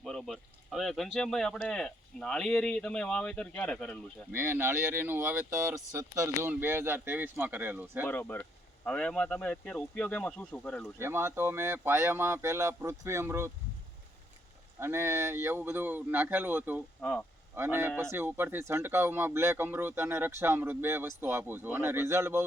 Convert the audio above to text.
બરોબર. હવે ઘનશ્યામભાઈ, આપણે નાળિયેરી તમે વાવેતર ક્યારે કરેલું છે? મેં નાળિયેરીનું વાવેતર 17 જૂન 2023માં કરેલું છે. બરોબર. હવે એમાં તમે અત્યારે ઉપયોગ એમાં શું શું કરેલું છે? એમાં તો મેં પાયામાં પહેલા પૃથ્વી અમૃત અને એવું બધું નાખેલું હતું. અને પછી ઉપરથી છંટકાવમાં બ્લેક અમૃત અને રક્ષા અમૃત બે વસ્તુ આપું છું અને રિઝલ્ટ બહુ.